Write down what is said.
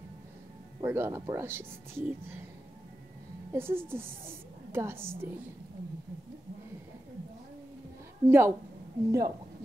We're gonna brush his teeth. This is disgusting. No, no.